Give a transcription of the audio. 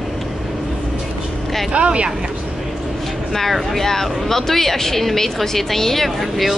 Kijk. Oh ja. Maar ja, wat doe je als je in de metro zit en je je verveelt?